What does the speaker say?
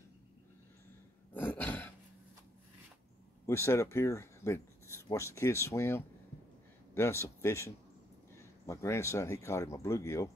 We sat up here, been watched the kids swim, done some fishing. My grandson, he caught him a bluegill.